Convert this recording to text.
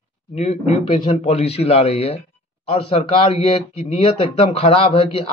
New pension policy ला रही है और सरकार ये की नीयत एकदम ख़राब है कि।